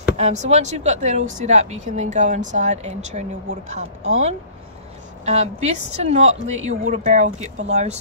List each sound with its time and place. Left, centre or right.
0.2 s speech: right